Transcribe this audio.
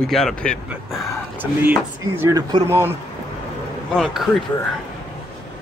We got a pit, but to me it's easier to put them on a creeper.